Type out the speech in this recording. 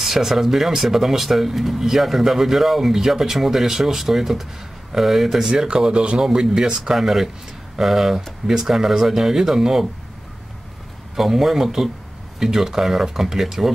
Сейчас разберемся, потому что я, когда выбирал, я почему-то решил, что это зеркало должно быть без камеры заднего вида, но, по-моему, тут идет камера в комплекте.